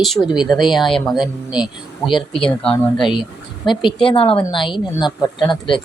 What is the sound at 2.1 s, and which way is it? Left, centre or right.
Speech, centre.